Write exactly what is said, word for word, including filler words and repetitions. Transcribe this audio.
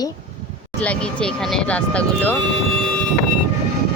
লাগিয়েছে এখানে রাস্তাগুলো।